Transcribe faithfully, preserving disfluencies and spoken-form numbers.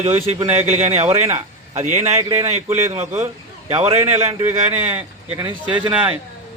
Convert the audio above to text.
YCP నాయకులు కానీ ఎవరైనా, అది ఏ నాయకుడైనా ఎక్కువ లేదు మాకు. ఎవరైనా ఇలాంటివి కానీ ఇక నుంచి చేసిన.